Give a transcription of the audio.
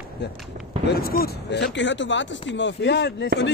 Ja. Ganz gut. Ich habe gehört, du wartest immer auf mich. Ja, und